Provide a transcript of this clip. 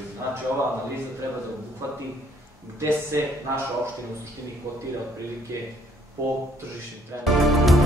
Znači, ova analiza treba da obuhvati gde se naša opština u suštini kotira otprilike po tržišnim trendovima.